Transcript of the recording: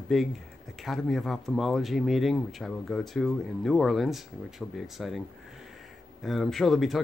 Big Academy of Ophthalmology meeting, which I will go to in New Orleans, which will be exciting. And I'm sure they'll be talking.